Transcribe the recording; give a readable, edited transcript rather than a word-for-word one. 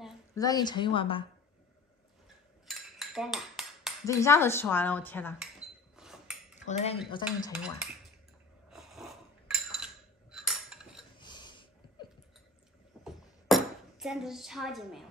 我再给你盛一碗吧。真的。你这一下子吃完了，我天呐！我再给你盛一碗。真的是超级美味。